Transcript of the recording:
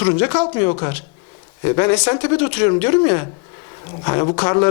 Oturunca kalkmıyor o kar. Ben Esentepe'de oturuyorum diyorum ya. Hani bu karlar.